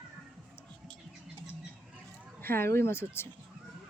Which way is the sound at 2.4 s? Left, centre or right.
Left.